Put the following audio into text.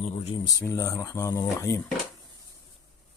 Bismillahirrahmanirrahim.